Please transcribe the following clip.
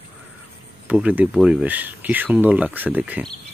প্রকৃতি পরিবেশ কি সুন্দর লাগছে দেখে।